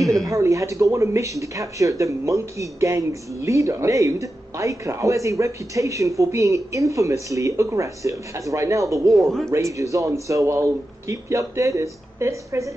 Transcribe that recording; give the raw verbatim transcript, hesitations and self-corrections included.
Even apparently had to go on a mission to capture the monkey gang's leader, named Aikrao, who has a reputation for being infamously aggressive. As of right now, the war What? Rages on, so I'll keep you updated. This prison.